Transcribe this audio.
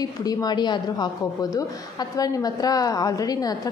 ಪುಡಿ ಮಾಡಿ ಆದರೂ ಹಾಕೋಬೋದು, ಅಥವಾ ನಿಮ್ಮ ಹತ್ರ ಆಲ್ರೆಡಿ ನನ್ನ ಹತ್ರ.